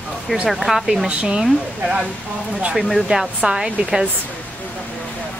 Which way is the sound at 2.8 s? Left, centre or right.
Centre.